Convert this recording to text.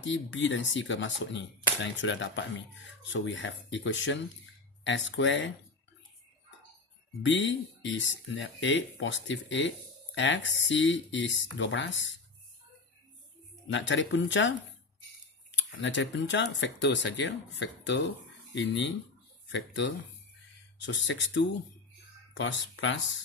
B dan C ke masuk ni dan sudah dapat ni. So we have equation S square, B is 8, positive 8, X, C is 12. Nak cari punca, nak cari punca, factor saja. Factor ini, factor. So 6 2 plus plus.